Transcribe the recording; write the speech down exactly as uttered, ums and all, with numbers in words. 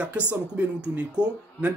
Qissa no kubenu tuni ko.